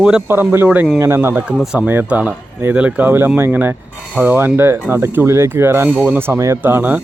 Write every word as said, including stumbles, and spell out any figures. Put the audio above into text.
പൂരപ്പറമ്പിലൂടെ ഇങ്ങനെ നടക്കുന്ന സമയത്താണ് നെയ്തലക്കാവിലമ്മ ഇങ്ങനെ ഭഗവാന്റെ നടയ്ക്കുള്ളിലേക്ക് കയറാൻ പോകുന്ന സമയത്താണ്.